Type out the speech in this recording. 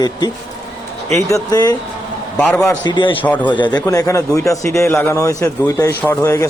80, এইটাতে বারবার CDI short হয়ে যায়। দেখুন এখানে দুইটা সিডিআই লাগানো হয়েছে, দুইটাই শর্ট হয়ে গেছে।